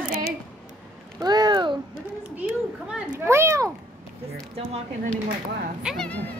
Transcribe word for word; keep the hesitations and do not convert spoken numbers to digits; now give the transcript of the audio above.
Woo! Look at this view. Come on. Wow! Just don't walk in any more glass.